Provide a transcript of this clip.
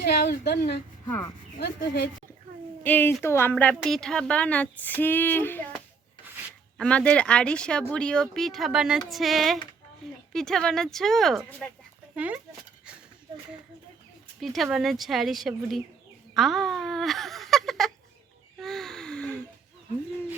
হ্যাঁ। এই তো আমরা পিঠা বানাচ্ছি। আমাদের আরিশা বুড়িও পিঠা বানাচ্ছে। পিঠা বানাচ্ছ? হ্যাঁ, পিঠা বানাচ্ছে আরিশা বুড়ি। আ।